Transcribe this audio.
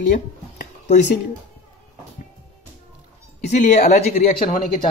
लिए। तो इसीलिए एलर्जिक रिएक्शन होने के।